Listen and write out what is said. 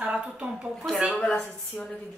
Sarà tutto un po' così. Era proprio la sezione che